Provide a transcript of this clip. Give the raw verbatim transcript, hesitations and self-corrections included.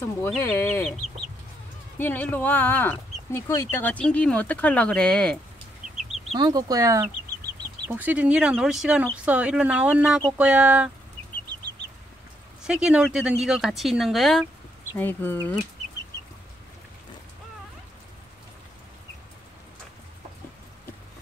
뭐해? 니는 일로 와. 니 그거 있다가 찡기면 어떡할라 그래? 어, 꼬꼬야. 복실이 니랑 놀 시간 없어. 일로 나왔나, 꼬꼬야? 새끼 놀 때도 니가 같이 있는 거야? 아이고.